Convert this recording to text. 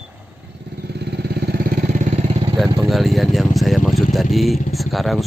Dan penggalian yang saya maksud tadi sekarang